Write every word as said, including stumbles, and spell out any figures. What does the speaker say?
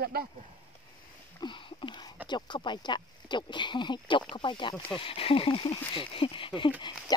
จกเข้าไปจะจก จกเข้าไปจะ จะ